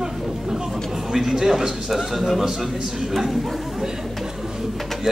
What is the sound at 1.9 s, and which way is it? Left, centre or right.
A man's voice, centre.